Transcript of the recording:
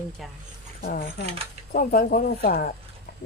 จ้ะ ค่ะ ค่ะ ความฝันของน้องฟ้า